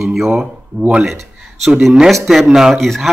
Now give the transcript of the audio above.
In your wallet. So the next step now is how